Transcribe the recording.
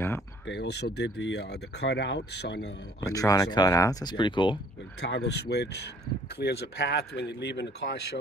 They also did the cutouts on the electronic cutouts. That's pretty cool. The toggle switch clears a path when you're leaving the car show.